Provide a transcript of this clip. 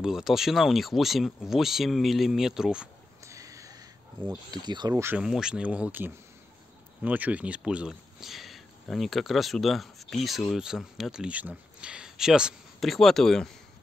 Было. Толщина у них 8 миллиметров. Вот такие хорошие, мощные уголки. Ну а что их не использовать? Они как раз сюда вписываются. Отлично. Сейчас прихватываю.